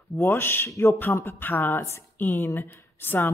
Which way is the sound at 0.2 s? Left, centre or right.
Left.